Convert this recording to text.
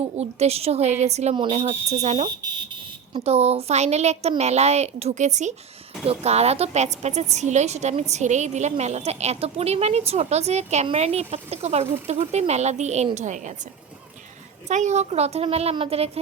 উদ্দেশ্য হয়ে গেছিলো মনে হচ্ছে যেন। তো ফাইনালি একটা মেলায় ঢুকেছি। তো কাদা তো প্যাচ প্যাচে ছিলই, সেটা আমি ছেড়েই দিলাম। মেলাটা এত পরিমাণই ছোট যে ক্যামেরা নিয়ে এপার থেকে ওপার ঘুরতে ঘুরতেই মেলা দিয়ে এন্ড হয়ে গেছে। যাই হোক, রথের মেলা আমাদের এখানে।